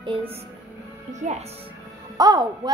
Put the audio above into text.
Is yes. Oh, well.